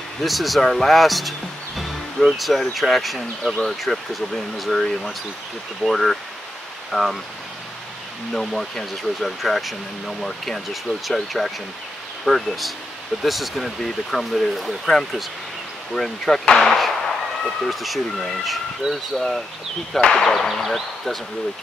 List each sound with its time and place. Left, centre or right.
0.2 s speech: centre
8.3 s speech: centre